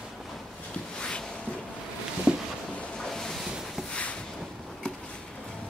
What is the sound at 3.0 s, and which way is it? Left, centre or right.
Ocean, centre.